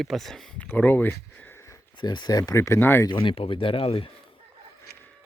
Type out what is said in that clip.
Випас, корови це все припинають, вони повидирали.